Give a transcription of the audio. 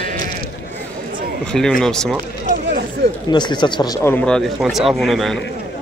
وخليونا بصمة. الناس اللي تتفرج أول مرة الاخوان تابونا معنا.